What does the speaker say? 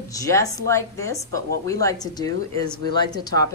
Just like this, but what we like to do is we like to top